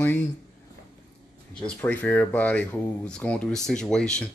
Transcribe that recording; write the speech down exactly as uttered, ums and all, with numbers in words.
Clean. Just pray for everybody who's going through this situation.